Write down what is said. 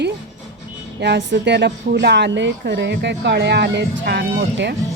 हे असं त्याला फूल आलंय खरं, हे काय कळ्या आले छान मोठ्या.